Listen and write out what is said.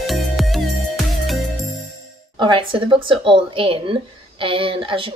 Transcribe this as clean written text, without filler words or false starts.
Alright, so the books are all in, and as you